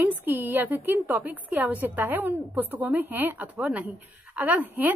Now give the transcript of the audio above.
की या फिर किन टॉपिक्स की आवश्यकता है उन पुस्तकों में है अथवा नहीं। अगर हैं।